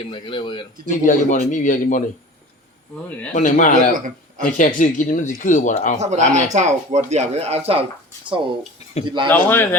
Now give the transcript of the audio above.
ต็มเลยก็เลยว่ากัน มีเบียร์กินบ่นี่ มีเบียร์กินบ่นี่ มันได้มาแล้ว ให้แขกซื้อกินมันสิคือบ่ล่ะ เอา ธรรมดา ถามแหน่ อาเช้าขวดเดียวเลย อาเช้า เช้ากินหลาย เราให้